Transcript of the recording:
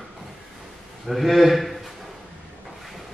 So here,